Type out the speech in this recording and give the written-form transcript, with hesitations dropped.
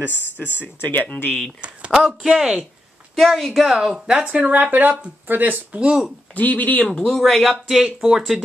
To get indeed. Okay, there you go. That's going to wrap it up for this blue DVD and Blu-ray update for today.